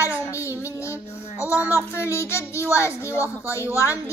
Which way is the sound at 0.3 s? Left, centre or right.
Left.